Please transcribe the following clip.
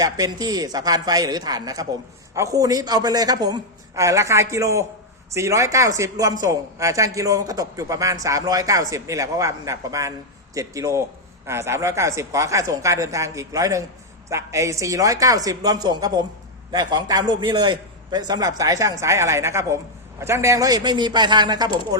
จะเป็นที่สะพานไฟหรือถ่านนะครับผมเอาคู่นี้เอาไปเลยครับผมราคากิโล 490 รวมส่งช่างกิโลมันก็ตกอยู่ประมาณ 390 นี่แหละเพราะว่ามันหนักประมาณ 7 กิโล390 ขอค่าส่งค่าเดินทางอีก100ไอ้490 รวมส่งครับผม ได้ของตามรูปนี้เลยไปสำหรับสายช่างสายอะไรนะครับผมช่างแดง101ไม่มีปลายทางนะครับผมโอน